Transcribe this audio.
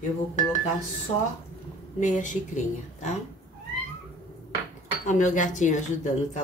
Eu vou colocar só meia xicrinha, tá? Ó, meu gatinho ajudando, tá?